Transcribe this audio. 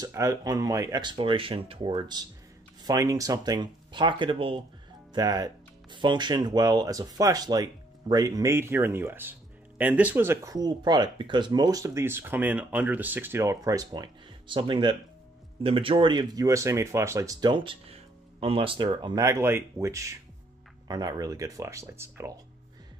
On my exploration towards finding something pocketable that functioned well as a flashlight, right, made here in the US. And this was a cool product because most of these come in under the $60 price point, something that the majority of USA-made flashlights don't, unless they're a Maglite, which are not really good flashlights at all.